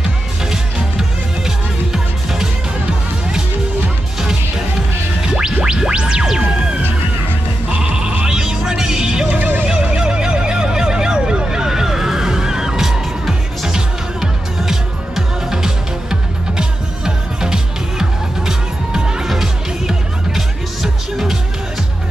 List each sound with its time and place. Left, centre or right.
0.5 s music: centre
5.2 s music: right
8.3 s music: centre
9.3 s neigh: right
9.7 s neigh: right
19.4 s music: centre